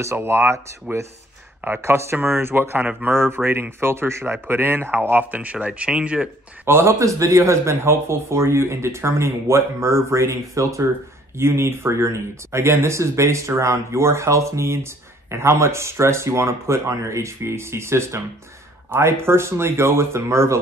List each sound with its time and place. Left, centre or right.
0.0 s speech: right
1.8 s speech: right; by 6.3 s centre
6.6 s speech: right